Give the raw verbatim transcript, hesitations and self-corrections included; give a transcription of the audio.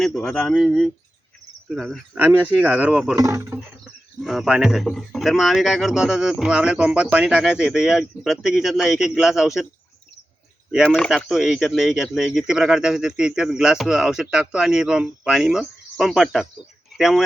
येतो. आता आम्ही ही घागर, आम्ही अशी घागर वापरतो अं, पाण्यासाठी. तर मग आम्ही काय करतो, आता जर आपल्या पंपात पाणी टाकायचं आहे तर या प्रत्येक ह्याच्यातला एक एक ग्लास औषध यामध्ये टाकतो. याच्यातलं एक, यातलं एक, जितके प्रकारचे औषध तितके इतक्यात ग्लास औषध टाकतो आणि हे पंप पाणी मग पंपात टाकतो. त्यामुळे.